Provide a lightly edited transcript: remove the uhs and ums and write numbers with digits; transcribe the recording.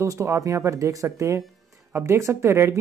दोस्तों आप यहाँ पर देख सकते हैं, अब देख सकते हैं Redmi।